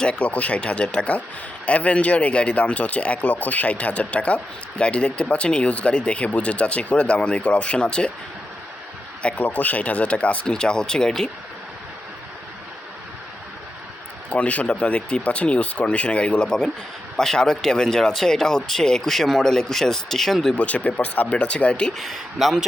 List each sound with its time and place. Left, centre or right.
0.0 s speech: centre
9.4 s speech: left; by 11.3 s centre
14.3 s speech: left
20.6 s speech: left
21.9 s speech: centre